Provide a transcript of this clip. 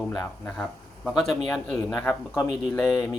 แล้วนะครับ มันก็จะมีอันอื่นนะครับ ก็มี delay มี